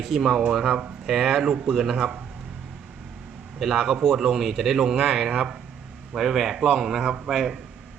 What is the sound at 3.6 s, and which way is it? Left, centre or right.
Speech, centre.